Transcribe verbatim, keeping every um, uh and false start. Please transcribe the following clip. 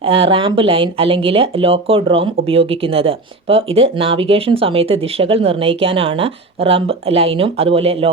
Ramp line അല്ലെങ്കിൽ ലോക്കോഡ്രോം ഉപയോഗിക്കുന്നത്. അപ്പോൾ ഇത് നാവിഗേഷൻ സമയത്ത് ദിശകൾ നിർണ്ണയിക്കാനാണ് റാമ്പ് ലൈനും അതുപോലെ.